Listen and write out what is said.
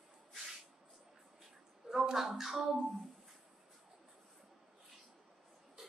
រោមឡើងធំ។